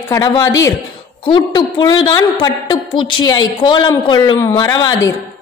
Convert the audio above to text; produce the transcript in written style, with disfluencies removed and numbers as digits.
கடவாதீர், கூட்டுப் புழுதான் பட்டுப் பூச்சியாய் கோலம் கொள்ளும் மறவாதீர்.